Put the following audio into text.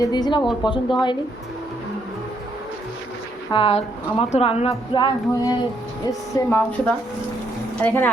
দিয়েছিলাম, ওর পছন্দ হয়নি। আর আমার তো রান্না প্রায় হয়ে এসছে মাংসটা। আর এখানে।